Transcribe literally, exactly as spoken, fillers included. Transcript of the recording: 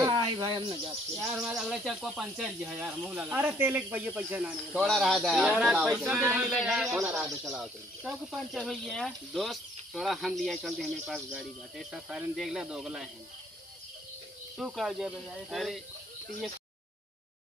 भाई भाई हम ना जाते। यार हमारा अगला चक्का पंचर है यार, मुंह लगा। अरे तेल के पैसे पैसा ना नहीं। थोड़ा रहा दे यार, चलाओ यार, पैसा नहीं मिला यार। थोड़ा रहा दे, चलाओ तुम। सबको पंचर हो गया। दोस्त थोड़ा हम लिया चलते, हमारे पास गाड़ी बाटे, सब सारे देख ले दोगला है। तू का जाबे यार? अरे। ये।